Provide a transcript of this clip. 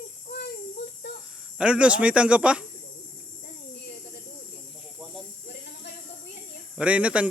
Ano, Dos, may tangga pa? Waray na tangga.